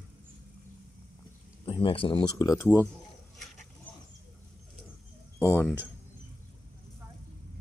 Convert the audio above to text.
Ich merke es in der Muskulatur. Und